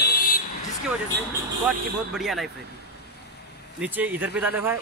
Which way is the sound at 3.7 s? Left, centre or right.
Centre.